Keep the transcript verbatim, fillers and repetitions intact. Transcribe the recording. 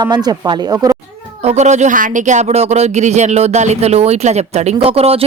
అని చెప్పాలి. ఒక ఒకరోజు హ్యాండిక్యాప్డ్, ఒకరోజు గిరిజనులు, దళితులు ఇట్లా చెప్తాడు. ఇంకొక రోజు.